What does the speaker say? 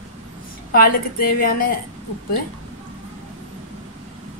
பாலுக்கு தேவையான உப்பு.